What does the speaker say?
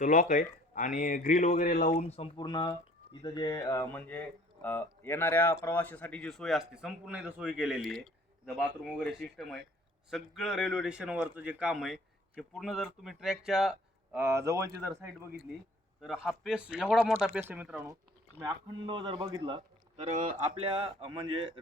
Lock आहे आणि grill वगैरे लावून संपूर्ण इथं जे म्हणजे येणाऱ्या प्रवाशासाठी जी सोय असते, संपूर्ण इथं सोय केलेली आहे. इथं बाथरूम वगैरे सिस्टम आहे. सगळं रेल्वे स्टेशनवरचं जे काम आहे हे पूर्ण जर तुम्ही ट्रॅकच्या जवळची जर साईड बघितली तर हा पेस एवढा मोठा पेस आहे मित्रांनो. तुम्ही अखंड जर बघितलं तर आपल्या म्हणजे.